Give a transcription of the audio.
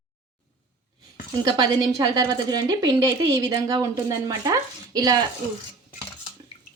ఇంకా 10 నిమిషాల తర్వాత చూడండి, పిండి అయితే ఈ విధంగా ఉంటుందన్నమాట. ఇలా.